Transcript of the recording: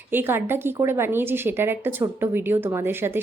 এই কার্ডটা কি করে বানিয়েছি সেটার একটা ছোট্ট ভিডিও তোমাদের সাথে।